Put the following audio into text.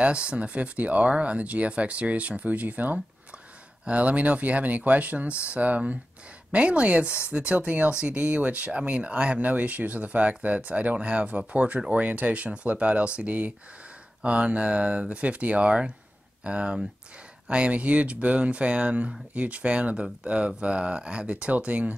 S and the 50R on the GFX series from Fujifilm. Let me know if you have any questions. Mainly it's the tilting LCD, which, I mean, I have no issues with the fact that I don't have a portrait orientation flip-out LCD on the 50R. I am a huge Boone fan, huge fan of the tilting.